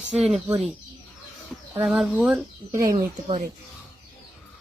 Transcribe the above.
সেভেনে পড়ি, আর আমার বোন প্রাইমারিতে পড়ে।